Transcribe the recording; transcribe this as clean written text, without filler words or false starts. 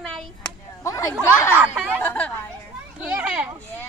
Maddie. Oh my God. Yes.